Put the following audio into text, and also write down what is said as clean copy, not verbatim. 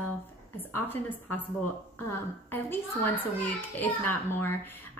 As often as possible, at least once a week, if not more.